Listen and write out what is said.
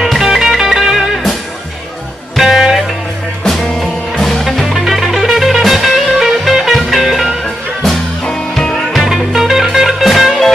(no speech)